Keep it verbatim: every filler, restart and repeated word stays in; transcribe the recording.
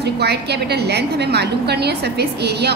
Required क्या बेटा, length हमें मालूम करनी है, सरफेस एरिया।